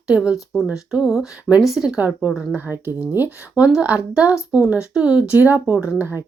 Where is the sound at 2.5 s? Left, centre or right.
Right; by 5.2 s centre.